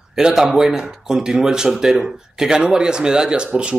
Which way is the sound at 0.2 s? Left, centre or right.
Centre.